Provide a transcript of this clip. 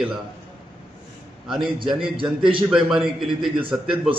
केला आणि ज्यांनी जनतेशी बेईमानी केली ते जे सत्तेत बस.